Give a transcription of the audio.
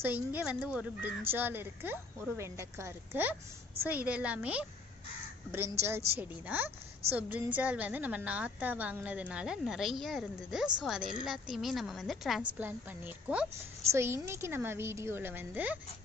So இங்கே வந்து ஒரு பிரிஞ்சால் இருக்குது, ஒரு வெண்டைக்காய் இருக்குது. ஸோ இது எல்லாமே பிரிஞ்சால் செடி தான். ஸோ பிரிஞ்சால் வந்து நம்ம நாற்றா வாங்கினதுனால நிறையா இருந்தது. ஸோ அது எல்லாத்தையுமே நம்ம வந்து டிரான்ஸ்பிளான்ட் பண்ணியிருக்கோம். ஸோ இன்றைக்கி நம்ம வீடியோவில் வந்து